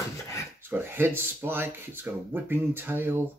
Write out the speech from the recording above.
It's got a head spike, it's got a whipping tail.